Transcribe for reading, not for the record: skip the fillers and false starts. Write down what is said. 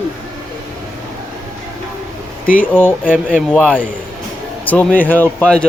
Tommy. Tommy Hilfiger.